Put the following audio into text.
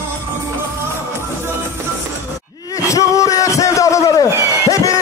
Yiğit Cumhuriyet sevdalıları, hepiniz.